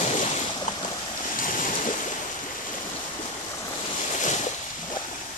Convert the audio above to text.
(no speech)